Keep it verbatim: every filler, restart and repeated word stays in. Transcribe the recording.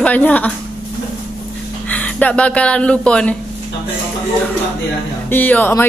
Banyak. Dak bakalan lupa nih. Sampai lompat-lompat dia ya. Iya, oh my.